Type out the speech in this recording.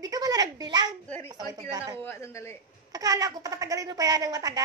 Hindi ka pala nagbilang. Sorry, konti lang nakuha. Sandali. Akala ko patatagalin mo pa yan ng matagal.